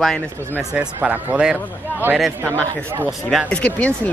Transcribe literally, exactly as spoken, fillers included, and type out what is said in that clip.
En estos meses para poder ver esta majestuosidad. Es que piénsenlo.